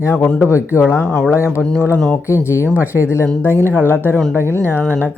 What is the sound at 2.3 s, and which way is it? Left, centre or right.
Speech, left.